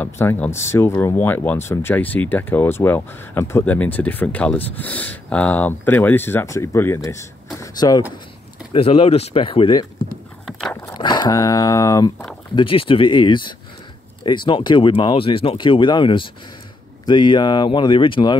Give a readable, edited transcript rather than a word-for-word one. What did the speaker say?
Hang on, silver and white ones from JCDecaux as well, and put them into different colours. But anyway, this is absolutely brilliant, this. So there's a load of spec with it. The gist of it is, it's not killed with miles and it's not killed with owners. The one of the original